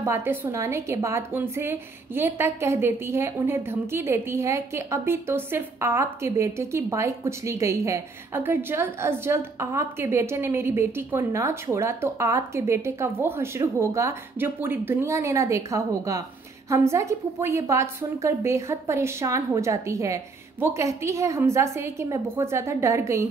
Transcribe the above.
बातें सुनाने के बाद उनसे ये तक कह देती है, उन्हें धमकी देती है कि अभी तो सिर्फ आपके बेटे की बाइक कुचली गई है, अगर जल्द अज जल्द आपके बेटे ने मेरी बेटी को ना छोड़ा तो आपके बेटे का वो हश्र होगा जो पूरी दुनिया ने ना देखा होगा। हमज़ा की फुप्पो ये बात सुनकर बेहद परेशान हो जाती है। वो कहती है हमज़ा से कि मैं बहुत ज़्यादा डर गई।